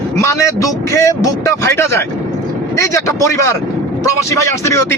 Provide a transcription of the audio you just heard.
মানে দুঃখে বুকটা ফাইটা যায়। এই যে একটা পরিবার, প্রবাসী ভাই আসছে বিগত 3